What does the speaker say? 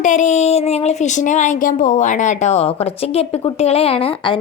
കൂട്ടുകാരെ, ഞങ്ങൾ ഫിഷിനെ വാങ്ങിക്കാൻ പോവുകയാണ് കേട്ടോ. കുറച്ച് ഗപ്പിക്കുട്ടികളെയാണ്.